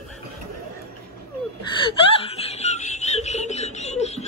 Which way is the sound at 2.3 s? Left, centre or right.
Centre.